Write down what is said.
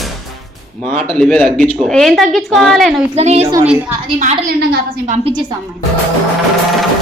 మాటలు ఇవే తగ్గించుకో. ఏం తగ్గించుకోవాలి? నువ్వు ఇట్లనే చేస్తావు. నీ మాటలు వినడం కాదు, ఫస్ట్ నేను పంపించేస్తా అమ్మాయి.